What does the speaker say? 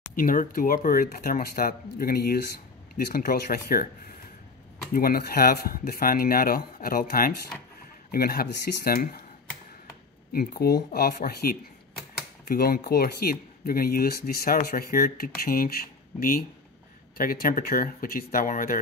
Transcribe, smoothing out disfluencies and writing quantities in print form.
In order to operate the thermostat, you're going to use these controls right here. You want to have the fan in auto at all times. You're going to have the system in cool, off, or heat. If you go in cool or heat, you're going to use these arrows right here to change the target temperature, which is that one right there.